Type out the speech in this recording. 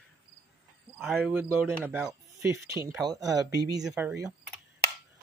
I would load in about 15 BBs if I were you.